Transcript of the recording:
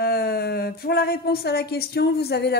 Pour la réponse à la question, vous avez la